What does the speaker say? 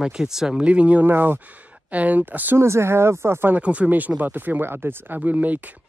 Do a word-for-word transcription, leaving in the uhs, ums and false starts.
My kids, so I'm leaving you now. And as soon as I have a final confirmation about the firmware updates, I will make